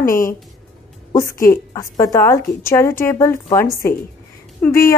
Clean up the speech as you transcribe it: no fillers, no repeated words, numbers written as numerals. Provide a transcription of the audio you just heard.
ने उसके अस्पताल के चैरिटेबल फंड से।